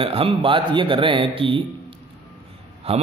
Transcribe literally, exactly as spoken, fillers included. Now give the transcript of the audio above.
हम बात ये कर रहे हैं कि हम।